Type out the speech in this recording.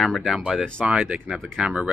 Camera down by their side, they can have the camera.